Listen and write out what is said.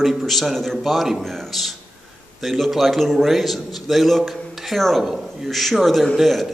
30% of their body mass. They look like little raisins. They look terrible. You're sure they're dead.